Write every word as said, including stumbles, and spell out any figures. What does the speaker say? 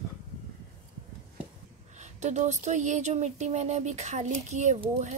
तो दोस्तों ये जो मिट्टी मैंने अभी खाली की है वो है।